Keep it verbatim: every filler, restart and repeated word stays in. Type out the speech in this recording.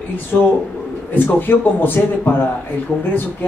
Hizo, escogió como sede para el Congreso que